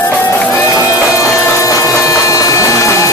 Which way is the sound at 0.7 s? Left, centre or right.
Left.